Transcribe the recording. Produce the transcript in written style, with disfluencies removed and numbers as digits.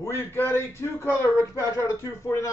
We've got a two-color rookie patch out of 249.